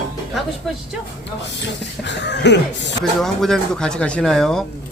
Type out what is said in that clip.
가고 싶으시죠? 그래서 황 부장님도 같이 가시나요?